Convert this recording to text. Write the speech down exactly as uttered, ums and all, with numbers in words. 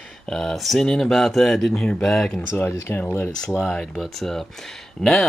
Uh, sent in about that, didn't hear back, and so I just kind of let it slide. But uh, now.